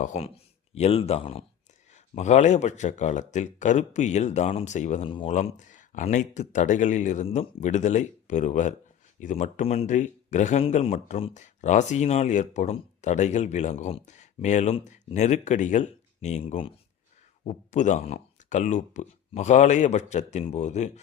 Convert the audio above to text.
ஆகும். எள் தானம். மகாலயபட்ச காலத்தில் கருப்பு எள் தானம் செய்வதன் மூலம் அனைத்து தடைகளிலிருந்தும் விடுதலை பெறுவர். இது மட்டுமன்றி கிரகங்கள் மற்றும் ராசியினால் ஏற்படும் தடைகள் விலகும். மேலும் நெருக்கடிகள் நீங்கும். உப்பு தானம். கல்லுப்பு. மகாலயபட்சத்தின் போது